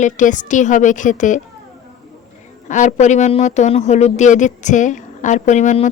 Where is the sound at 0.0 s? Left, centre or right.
Left.